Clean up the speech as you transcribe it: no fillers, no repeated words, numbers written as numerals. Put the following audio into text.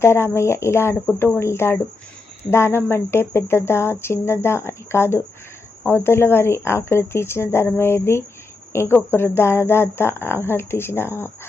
సీతారామయ్య ఇలా అనుకుంటూ వెళ్తాడు. దానం అంటే పెద్దదా చిన్నదా అని కాదు. అవతల వారి ఆకలి తీర్చిన దానమేది, ఇంకొకరు దానదాత ఆకలి తీర్చిన.